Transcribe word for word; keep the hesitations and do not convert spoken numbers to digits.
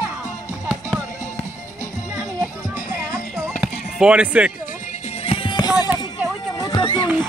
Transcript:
Mami, es un hombre alto. forty seconds. No es así que, uy, qué bruto es un.